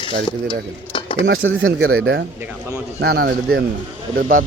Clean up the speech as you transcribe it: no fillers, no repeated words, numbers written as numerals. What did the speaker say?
4 KG রাখেন। এই মাছটা দিচ্ছেন কেরা এটা? না না, এটা দেন না, এটা বাদ।